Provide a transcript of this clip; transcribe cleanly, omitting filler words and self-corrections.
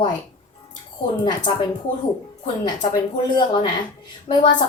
คุณน่ะจะเป็นผู้ถูก คุณน่ะจะเป็นผู้เลือกแล้วนะ ไม่ว่าจะ